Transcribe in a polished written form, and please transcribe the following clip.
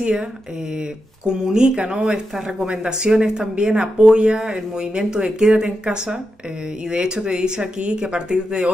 Comunica, ¿no?, estas recomendaciones también, apoya el movimiento de Quédate en casa, y de hecho te dice aquí que a partir de